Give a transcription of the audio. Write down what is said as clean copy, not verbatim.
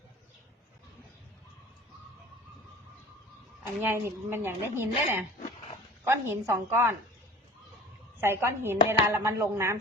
อันใหญ่นี่มันอย่างได้หินได้เนี่ย ก้อนหินสองก้อน ใส่ก้อนหินเวลามันลงน้ำ